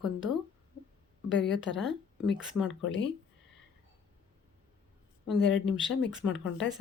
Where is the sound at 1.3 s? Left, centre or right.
Left.